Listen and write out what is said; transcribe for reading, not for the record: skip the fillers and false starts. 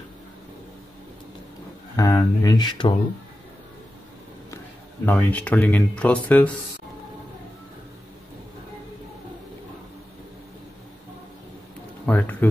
and install. Now installing in process. Wait few